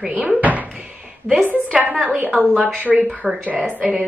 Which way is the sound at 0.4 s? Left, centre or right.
Right.